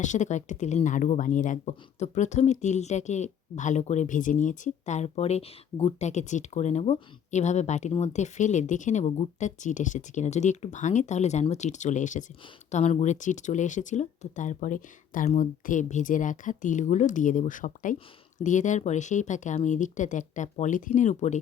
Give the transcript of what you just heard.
তার সাথে কয়েকটা তিলের নাড়ুও বানিয়ে রাখবো। তো প্রথমে তিলটাকে ভালো করে ভেজে নিয়েছি, তারপরে গুড়টাকে চিট করে নেব। এভাবে বাটির মধ্যে ফেলে দেখে নেব গুড়টা চিট এসেছে কিনা। যদি একটু ভাঙে তাহলে জানবো চিট চলে এসেছে। তো আমার গুড়ের চিট চলে এসেছিলো। তো তারপরে তার মধ্যে ভেজে রাখা তিলগুলো দিয়ে দেবো সবটাই। দিয়ে দেওয়ার পরে সেই ফাঁকে আমি এদিকটাতে একটা পলিথিনের উপরে।